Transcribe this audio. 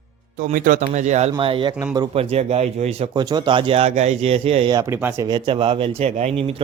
તો મિત્રો, તમે જે હાલમાં એક નંબર ઉપર જે ગાય જોઈ શકો છો, તો આજે આ ગાય જે છે એ આપણી પાસે વેચવા આવેલ છે. ગાયની મિત્રો.